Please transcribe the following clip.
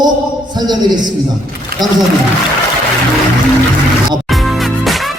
살려내겠습니다. 감사합니다.